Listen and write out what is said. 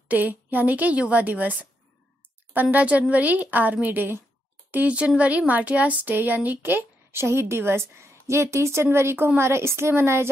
Day यानी कि युवा दिवस। 15 जनवरी आर्मी डे। 30 जनवरी मार्टियर्स डे यानी कि शहीद दिवस। ये 30 जनवरी को हमारा इसलिए मनाया।